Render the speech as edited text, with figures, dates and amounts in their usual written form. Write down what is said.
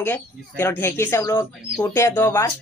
फिर ढेकी से हम लोग कूटे 2 बार।